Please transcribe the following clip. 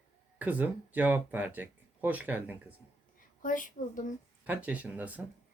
Kızım cevap verecek. Hoş geldin kızım. Hoş buldum. Kaç yaşındasın?